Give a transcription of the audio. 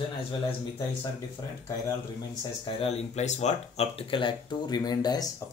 As well as methyls are different. Chiral remains as chiral implies what? Optical active remained as.